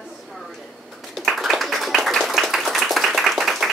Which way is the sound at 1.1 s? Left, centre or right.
Centre.